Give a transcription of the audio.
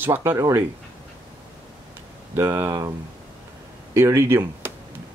Sparklet already. The iridium.